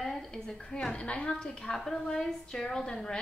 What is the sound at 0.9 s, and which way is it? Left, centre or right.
A woman's voice, left.